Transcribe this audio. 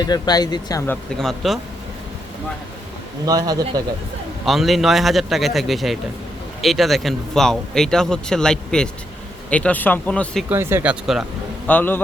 এটার প্রাইস দিচ্ছি আমরা আপনাদেরকে মাত্র 9000 টাকায়। অনলি 9000 টাকায় থাকবে এই শাড়িটা। এটা দেখেন, ওয়াও, এটা হচ্ছে লাইট পেস্ট, এটা সম্পূর্ণ সিকোয়েন্সের কাজ করা, অল ওভার।